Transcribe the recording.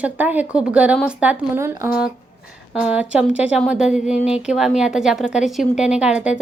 शकता, हे खूप गरम असतात म्हणून चमच्याच्या मदतीने किंवा मी आता ज्या प्रकारे चिमट्याने काढत आहे.